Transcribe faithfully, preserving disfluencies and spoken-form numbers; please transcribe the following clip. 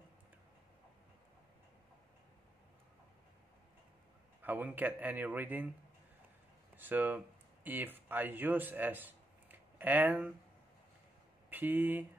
I won't get any reading. So if I use as N P.